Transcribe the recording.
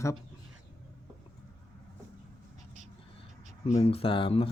ครับ13นะ